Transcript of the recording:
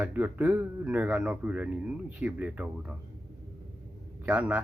ဒုးအီၤတနၢၤဂၤနီတဖုဒီး နံၣ် 70 ဘျဲၣ်တီၢ်ပူၤနီၤ, ကနၤ.